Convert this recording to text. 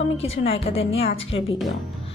কিছু নায়িকাদের নিয়ে আজকের ভিডিও।